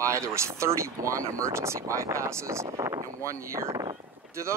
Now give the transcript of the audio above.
There was 31 emergency bypasses in 1 year. Do